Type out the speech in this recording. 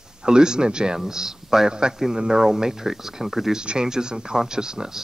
Hallucinogens, by affecting the neural matrix, can produce changes in consciousness.